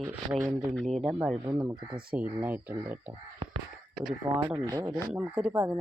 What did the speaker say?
Rain ലില്ലിയുടെ ബൾബും നമുക്കിപ്പോൾ സെയിലിനായിട്ടുണ്ട് കേട്ടോ. ഒരുപാടുണ്ട്. നമുക്കൊരു